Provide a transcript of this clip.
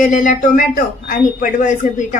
केलेला टोमॅटो आणि पडवळचं बी.